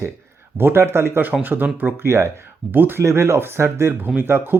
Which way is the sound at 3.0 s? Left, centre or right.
Right.